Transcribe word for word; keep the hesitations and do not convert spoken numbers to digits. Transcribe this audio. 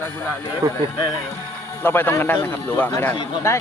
เราไปตรงนั้นได้ไหมครับ หรือว่าไม่ได้ ได้